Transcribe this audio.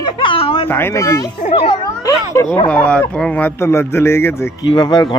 তাই নাকি? ও বাবা, তোমার মা তো লজ্জা লেগে গেছে। কি ব্যাপার?